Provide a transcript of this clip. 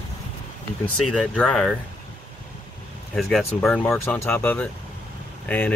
You can see that dryer has got some burn marks on top of it, and